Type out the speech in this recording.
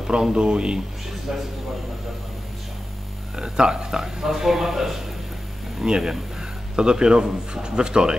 Prądu i... Wszyscy zaakceptowali mandat burmistrza. Tak, tak. Platforma też. Nie wiem. To dopiero we wtorek.